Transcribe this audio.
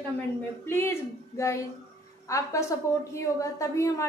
Comment में। Please guys, आपका support ही होगा तभी हमारे।